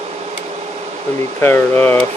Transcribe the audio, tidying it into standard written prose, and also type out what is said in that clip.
Let me power it off.